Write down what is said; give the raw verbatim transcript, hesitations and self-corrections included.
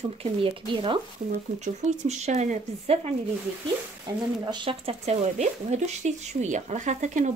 كمية كبيرة كما راكم تشوفوا، يتمشى أنا بزاف عندي les épices، أنا من العشاق تاع التوابل. وهادو شريت شوية على خاطر كانوا.